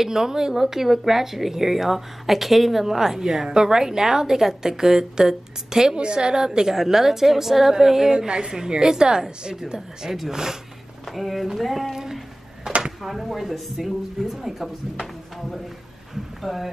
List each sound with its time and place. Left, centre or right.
0.0 s speech: centre
9.8 s a woman's voice: centre
11.1 s a woman's voice: centre
11.9 s speech: centre
12.7 s a sound: centre
13.0 s a woman's voice: centre
16.4 s a woman's voice: centre